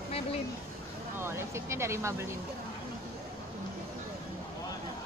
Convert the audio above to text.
Maybelline. Oh, lipstiknya dari Maybelline.